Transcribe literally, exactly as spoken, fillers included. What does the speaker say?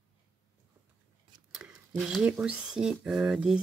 J'ai aussi euh, des